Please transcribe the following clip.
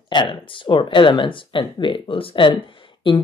elements, or elements and variables. And in